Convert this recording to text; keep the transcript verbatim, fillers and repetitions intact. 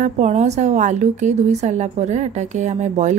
ପଣସ ଆଉ ଆଲୁକେ ଧୋଇ ସାରିଲା ପରେ ଏଟାକେ ଆମେ ବଏଲ୍।